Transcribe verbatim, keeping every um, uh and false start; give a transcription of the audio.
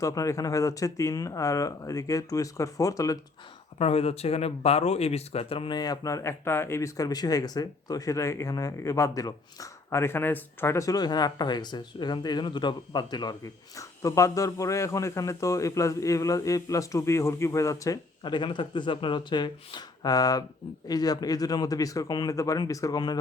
তো আপনার এখানে হয়ে যাচ্ছে তিন আর এদিকে two square four, তাহলে আপনার হয়ে যাচ্ছে এখানে বারো A B square. তার মানে আপনার একটা A B square বেশি হয়ে গেছে, তো সেটা এখানে বাদ দিল। আর এখানে ছয়টা ছিল, এখানে আটটা হয়ে গেছে, এখান থেকে এই জন্য দুটো বাদ দিল আর কি। তো বাদ দেওয়ার পরে এখন এখানে তো A plus A plus A plus two B whole cube হয়ে যাচ্ছে। আর এখানে থাকতেছে আপনার হচ্ছে এই যে আপনি এই দুটোর মধ্যে B square common নিতে পারেন, B square common.